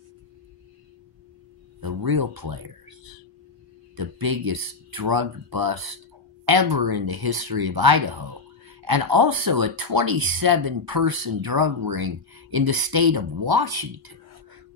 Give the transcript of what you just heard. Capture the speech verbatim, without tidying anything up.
The real players, the biggest drug bust ever in the history of Idaho, and also a twenty-seven person drug ring in the state of Washington.